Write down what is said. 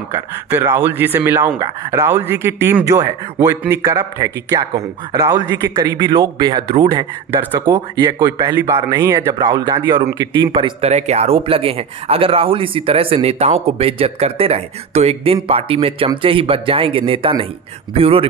कर फिर राहुल जी से मिलाऊंगा। राहुल जी की टीम जो है वो इतनी करप्ट है कि क्या कहूं। राहुल जी के करीबी लोग बेहद रूड हैं। दर्शकों, यह कोई पहली बार नहीं है जब राहुल गांधी और उनकी टीम पर इस तरह के आरोप लगे हैं। अगर राहुल इसी तरह से नेताओं को बेइज्जत करते रहे तो एक दिन पार्टी में चमचे ही बच जाएंगे, नेता नहीं। ब्यूरो।